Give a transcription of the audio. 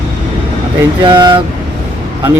आता यांच्या आम्ही.